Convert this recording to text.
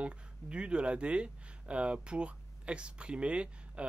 Donc du, de la, des pour exprimer